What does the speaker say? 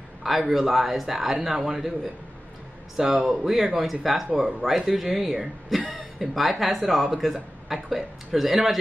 I realized that I did not want to do it. So we are going to fast forward right through junior year and bypass it all because I quit. Towards the end of my